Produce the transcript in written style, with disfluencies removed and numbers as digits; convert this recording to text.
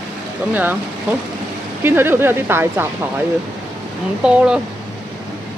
咁樣好，見佢呢度都有啲大閘蟹嘅，唔多咯。